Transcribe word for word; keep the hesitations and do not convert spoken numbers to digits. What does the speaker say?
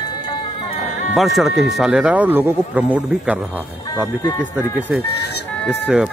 बढ़ चढ़ के हिस्सा ले रहा है और लोगों को प्रमोट भी कर रहा है। तो आप देखिए किस तरीके से इस।